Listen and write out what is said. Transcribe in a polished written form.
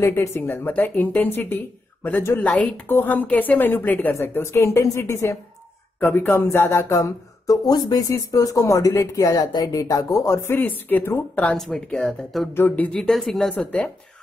Signal मतलब intensity, मतलब जो लाइट को हम कैसे मैनिपुलेट कर सकते हैं उसके इंटेंसिटी से, कभी कम ज्यादा कम, तो उस बेसिस पे उसको मॉड्यूलेट किया जाता है डेटा को और फिर इसके थ्रू ट्रांसमिट किया जाता है। तो जो डिजिटल सिग्नल्स होते हैं।